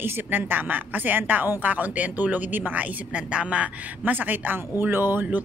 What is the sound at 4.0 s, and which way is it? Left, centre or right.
Speech, right.